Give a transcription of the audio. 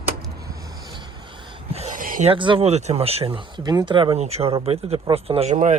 Як заводити машину? Тобі не треба нічого робити, ти просто нажимаєш.